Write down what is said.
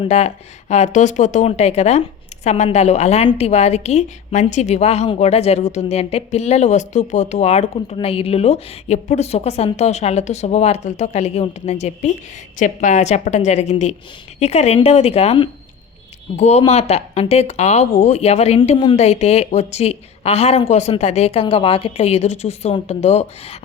తోసిపోతూ ఉంటాయి కదా సంబంధాలు, అలాంటి వారికి మంచి వివాహం కూడా జరుగుతుంది. అంటే పిల్లలు వస్తూ పోతూ ఆడుకుంటున్న ఇల్లులు ఎప్పుడు సుఖ సంతోషాలతో శుభవార్తలతో కలిగి ఉంటుందని చెప్పటం జరిగింది. ఇక రెండవదిగా గోమాత అంటే ఆవు ఎవరింటి ముందైతే వచ్చి ఆహారం కోసం తదేకంగా వాకిట్లో ఎదురు చూస్తూ ఉంటుందో.